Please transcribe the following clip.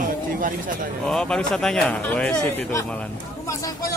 Di pariwisatanya. Oh, pariwisatanya. Wah, sip itu malan.